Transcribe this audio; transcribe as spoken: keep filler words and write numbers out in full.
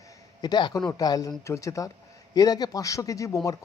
এটা এখনও trial run চলছে তার। এর আগে পাঁচশো কেজি বোমার।